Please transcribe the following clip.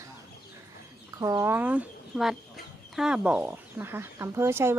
ของวัด ท่าบ่อนะคะอำเภอชัย